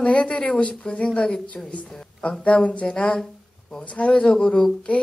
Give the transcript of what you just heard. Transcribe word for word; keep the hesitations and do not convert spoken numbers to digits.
해드리고 싶은 생각이 좀 있어요. 왕따 문제나 뭐 사회적으로 깨.